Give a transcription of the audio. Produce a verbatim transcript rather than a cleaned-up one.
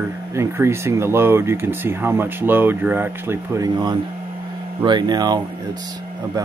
Increasing the load, you can see how much load you're actually putting on. Right now it's about